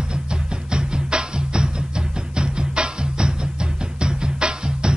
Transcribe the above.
(no speech)